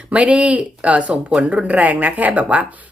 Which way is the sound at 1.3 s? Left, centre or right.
Right.